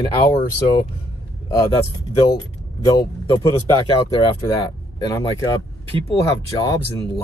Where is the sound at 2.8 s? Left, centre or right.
Centre.